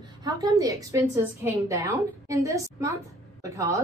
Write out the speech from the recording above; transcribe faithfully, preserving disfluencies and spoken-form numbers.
How come the expenses came down in this month? Because